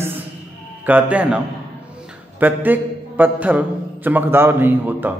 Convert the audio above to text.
कहते हैं ना, प्रत्येक पत्थर चमकदार नहीं होता।